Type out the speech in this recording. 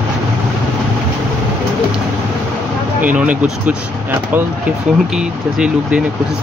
इन्होंने कुछ कुछ एप्पल के फ़ोन की जैसे लुक देने की कोशिश।